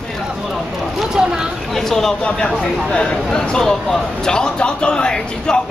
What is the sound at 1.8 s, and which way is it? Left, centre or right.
Speech, centre.